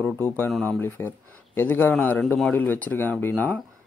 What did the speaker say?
ஒரு 2.1 ஆம்பிளிஃபையர். எதுக்காக நான் ரெண்டு மாடியூல் வச்சுருக்கேன் அப்படின்னா,